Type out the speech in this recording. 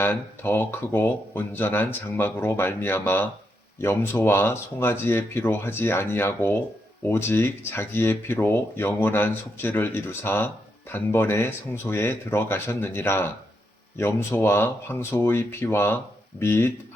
더 크고 온전한 장막으로 말미암아 염소와 송아지의 피로 하지 아니하고 오직 자기의 피로 영원한 속죄를 이루사 단번에 성소에 들어가셨느니라. 염소와 황소의 피와 및.